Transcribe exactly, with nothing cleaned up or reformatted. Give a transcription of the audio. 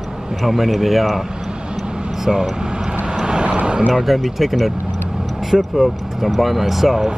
And how many they are. So I'm not gonna be taking a trip up because I'm by myself.